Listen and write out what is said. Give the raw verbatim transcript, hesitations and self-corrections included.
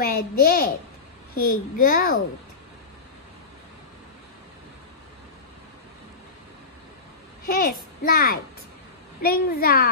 Where did he go? His light blinks.